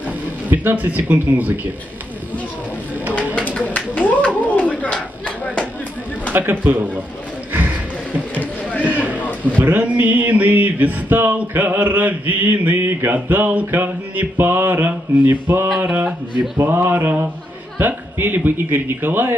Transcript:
15 секунд музыки. Акапелла. Брамины, весталка, раввины, гадалка, не пара, не пара, не пара. Так пели бы Игорь Николаев.